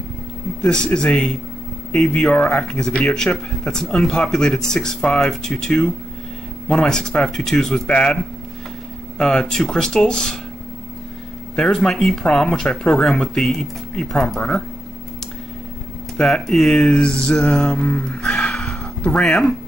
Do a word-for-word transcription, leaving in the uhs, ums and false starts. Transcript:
This is a A V R acting as a video chip. That's an unpopulated six five two two. One of my six five two twos was bad. Uh, two crystals. There's my EEPROM, which I programmed with the EEPROM burner. That is um, the RAM.